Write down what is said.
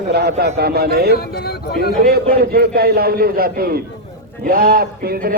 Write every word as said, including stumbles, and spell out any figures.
राहता कामा नये. पिंजरे पण जे काही लावले जातील, या पिंजऱ्या.